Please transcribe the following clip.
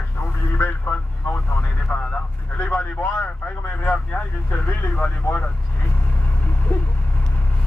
Je trouve qu'il est bien le fun, il montre son indépendance. Là, il va aller boire, faire comme un vrai orignal, il vient de se lever, là, il va aller boire dans le petit creek.